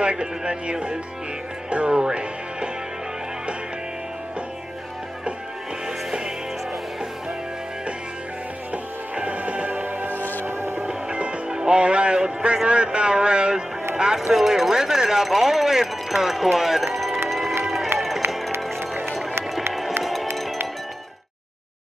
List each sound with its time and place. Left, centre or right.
0.0 s speech: right
2.0 s music: right
8.7 s music: right
10.4 s music: right
10.9 s music: right
12.6 s speech: right; by 17.2 s centre
17.3 s run: centre
17.9 s music: centre
20.0 s music: centre